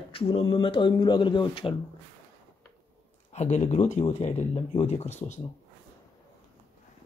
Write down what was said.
ነው የምመጣው የሚሉ አገልጋዮች አሉ። አገልግሎት ህይወቴ አይደለም፣ ህይወቴ ክርስቶስ ነው።